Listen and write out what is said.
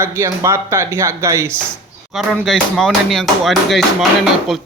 Agi ang bata diha, guys. Karon guys, mao na ni ang kuan guys, mao na ni ang.